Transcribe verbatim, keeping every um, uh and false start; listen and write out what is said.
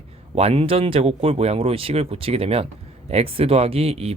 완전 제곱꼴 모양으로 식을 고치게 되면 x 더하기 이.